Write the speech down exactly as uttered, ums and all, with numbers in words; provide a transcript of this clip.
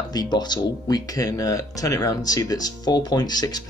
The bottle, we can uh, turn it around and see that it's four point six.